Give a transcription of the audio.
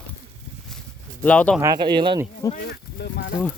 เราต้องหากันเองแล้วนี่ เริ่มมาแล้ว